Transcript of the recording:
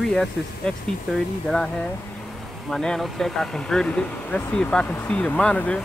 3S is XT30 that I have. My Nanotech, I converted it. Let's see if I can see the monitor.